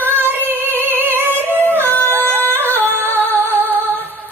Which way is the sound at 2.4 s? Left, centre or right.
Right.